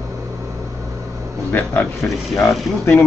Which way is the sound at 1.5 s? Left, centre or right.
Left.